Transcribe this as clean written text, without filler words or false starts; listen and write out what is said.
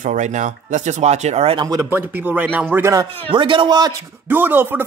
Right now. Let's just watch it, all right? I'm with a bunch of people right now. We're gonna watch Doodle for the